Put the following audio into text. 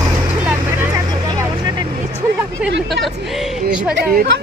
কিছু লাগবে না, কিছু লাগবে না, সোজা।